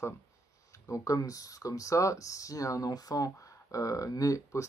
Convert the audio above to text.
Femme. Donc comme ça, si un enfant né